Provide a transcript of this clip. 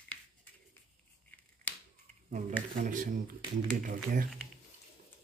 Light connection complete हो गया।